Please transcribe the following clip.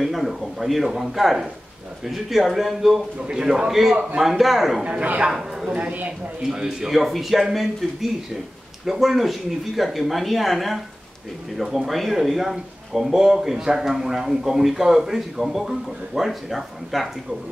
Vengan los compañeros bancarios. Pero yo estoy hablando de los que mandaron y oficialmente dicen, lo cual no significa que mañana los compañeros digan, convoquen, sacan un comunicado de prensa y convocan, con lo cual será fantástico.